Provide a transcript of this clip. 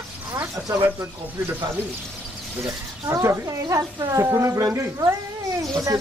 Ah, ça va être un conflit de famille. Regarde. Ah, tu as vu? Ok, C'est pour nous brandir. Oui. Parce que